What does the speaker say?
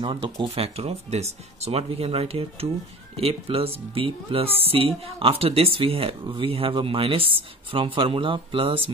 Not the cofactor of this. So what we can write here, 2a plus b plus c. After this we have a minus from formula, plus.